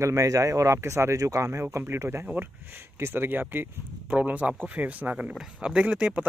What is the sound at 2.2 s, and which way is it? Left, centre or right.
Speech, right.